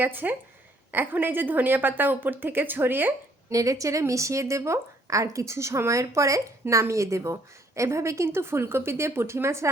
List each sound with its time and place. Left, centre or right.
0.0 s a woman's voice: right
3.5 s a woman's voice: right